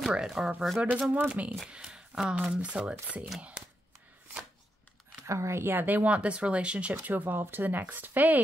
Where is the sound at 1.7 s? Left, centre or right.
Centre.